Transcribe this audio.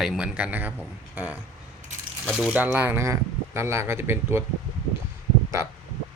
เหมือนกันนะครับผม มาดูด้านล่างนะฮะด้านล่างก็จะเป็นตัว ตัด